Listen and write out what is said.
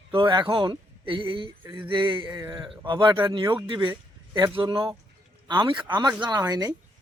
তো এখন এই যে অপারেটর নিয়োগ দিবে, এর জন্য আমাকে জানা হয়নি।